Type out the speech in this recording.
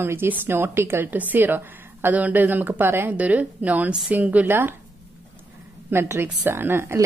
Which is not equal to zero. അതുകൊണ്ട് നമുക്ക് പറയാം ഇതൊരു non singular matrix ആണ്, അല്ലെ?